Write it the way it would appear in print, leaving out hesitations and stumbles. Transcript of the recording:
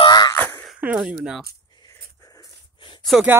I don't even know. So guys.